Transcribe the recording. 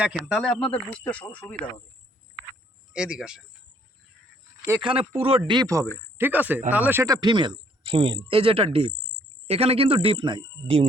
দেখেন, তাহলে আপনাদের বুঝতে সুবিধা হবে। এদিকে আসেন, এখানে পুরো ডিপ হবে, ঠিক আছে? তাহলে সেটা ফিমেল। ফিমেল। এই যেটা ডিপ, এখানে কিন্তু ডিপ নাই। ডিম।